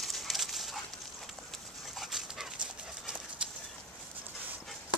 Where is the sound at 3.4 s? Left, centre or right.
Centre.